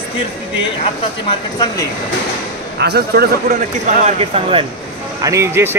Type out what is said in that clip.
स्थिर स्थिती आहे. आत्ताचे मार्केट चांगले आहे. असंच थोडंसं पुढं नक्कीच मार्केट चांगलं राहील आणि जे.